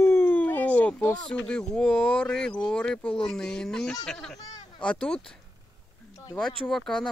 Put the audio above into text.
О, повсюди гори, гори, полонини. А тут два чувака на